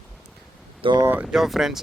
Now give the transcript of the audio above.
તો જો ફ્રેન્ડ્સ.